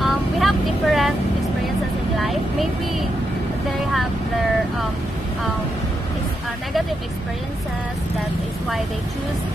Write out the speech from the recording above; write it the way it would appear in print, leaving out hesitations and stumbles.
We have different experiences in life. Maybe they have their negative experiences. That is why they choose.